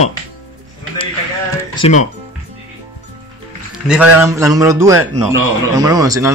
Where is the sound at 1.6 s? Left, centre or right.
Centre.